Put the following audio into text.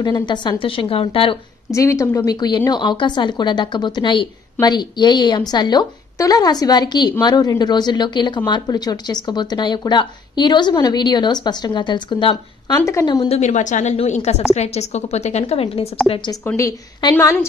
చూడనంత సంతోషంగా ఉంటారు. జీవితంలో మీకు ఎన్నో అవకాశాలు కూడా దక్కబోతున్నాయి. మరి ఏ ఏ అంశాల్లో తులారాశి వారికి మరో 2 రోజుల్లో కీలక మార్పులు చోటు చేసుకోబోతున్నాయో కూడా ఈ రోజు మన వీడియోలో స్పష్టంగా తెలుసుకుందాం. అంతకన్నా ముందు మీరు మా ఛానల్ ను ఇంకా సబ్స్క్రైబ్ చేసుకోకపోతే కనుక వెంటనే సబ్స్క్రైబ్ చేసుకోండి. అండ్ మా నుంచి